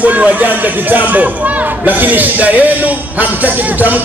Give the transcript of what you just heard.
Ni wajanja kitambo, lakini shida yenu hamtaki kutamka.